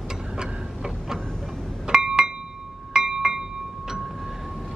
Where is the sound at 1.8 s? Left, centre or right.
Centre.